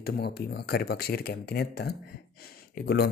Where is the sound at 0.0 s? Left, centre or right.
Left.